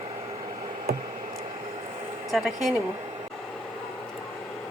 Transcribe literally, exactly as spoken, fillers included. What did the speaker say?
চাটা খেয়ে নেব।